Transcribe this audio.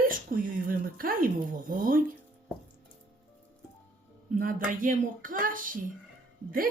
Кришкою і вимикаємо вогонь. Надаємо каші.